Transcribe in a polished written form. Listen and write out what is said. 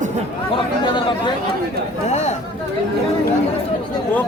খরচ 3000 বাদ দে।